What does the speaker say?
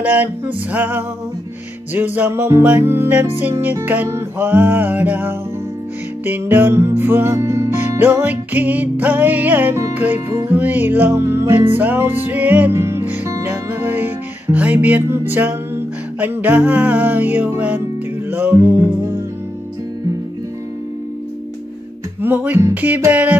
Anh sao dịu dàng mong manh em xinh như cánh hoa đào. Tình đơn phương đôi khi thấy em cười vui lòng anh sao xuyến. Nàng ơi hãy biết chăng anh đã yêu em từ lâu. Mỗi khi bên em.